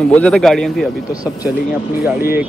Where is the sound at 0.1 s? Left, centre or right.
Centre.